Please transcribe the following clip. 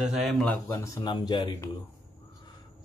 Saya melakukan senam jari dulu.